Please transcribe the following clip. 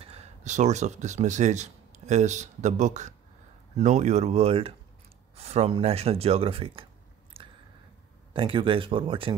The source of this message is the book Know Your World from National Geographic. Thank you guys for watching.